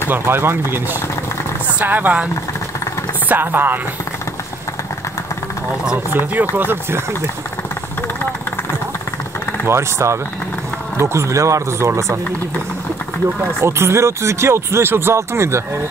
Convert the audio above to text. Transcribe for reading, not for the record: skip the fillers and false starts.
Hayvan gibi geniş. Seven. Seven. 6. 7 yok oğlum trende. Var işte abi. 9 bile vardır zorlasan. Yok aslında. 31, 32, 35, 36 mıydı? Evet.